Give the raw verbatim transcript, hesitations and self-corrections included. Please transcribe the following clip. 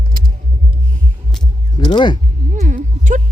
বেরোবে? হুম, ছোট্ট।